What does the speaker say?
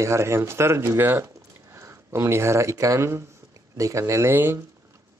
Melihara hamster juga memelihara ikan, ada ikan lele.